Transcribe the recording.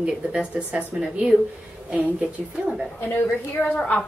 Get the best assessment of you and get you feeling better. And over here is our